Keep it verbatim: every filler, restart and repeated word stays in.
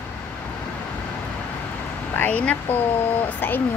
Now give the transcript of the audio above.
Bye na po sa inyo.